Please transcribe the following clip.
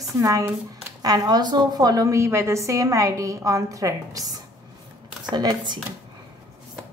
9 and also follow me by the same ID on Threads. So let's see.